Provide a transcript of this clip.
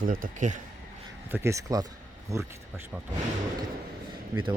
Але отакий склад. Гуркіт, бачимо автомобіль гуркіт. Відео.